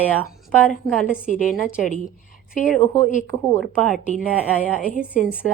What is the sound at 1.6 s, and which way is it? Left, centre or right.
Speech, centre.